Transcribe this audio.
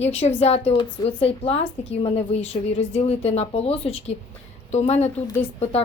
Якщо взяти оцей пластик, який в мене вийшов, і розділити на полосочки, то в мене тут десь так.